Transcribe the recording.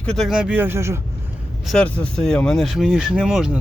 Так набігався, що серце стає, мені ж не можна.